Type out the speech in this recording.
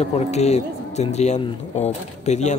Por qué tendrían o pedían.